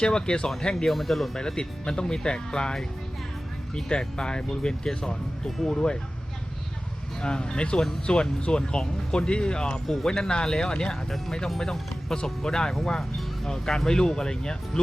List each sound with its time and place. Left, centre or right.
0.0 s speech: centre
0.9 s speech: centre
5.7 s speech: centre
7.2 s speech: centre